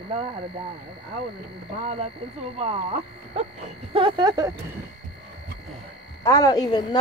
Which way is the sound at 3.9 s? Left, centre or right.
Right.